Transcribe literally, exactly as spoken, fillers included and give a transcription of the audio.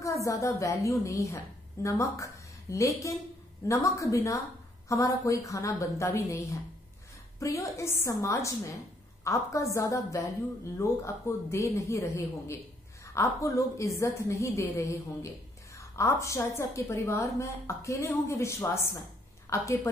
का ज्यादा वैल्यू नहीं है नमक, लेकिन नमक बिना हमारा कोई खाना बनता भी नहीं है। प्रियो, इस समाज में आपका ज्यादा वैल्यू लोग आपको दे नहीं रहे होंगे, आपको लोग इज्जत नहीं दे रहे होंगे। आप शायद से आपके परिवार में अकेले होंगे विश्वास में, आपके।